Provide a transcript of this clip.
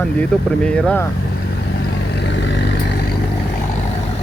Dito, Primera.